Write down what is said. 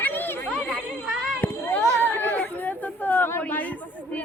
তো।